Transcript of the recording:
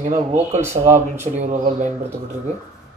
Vocal சவா அப்படின்னு சொல்லி ஒரு வவால் பயன்படுத்தப்பட்டிருக்கு.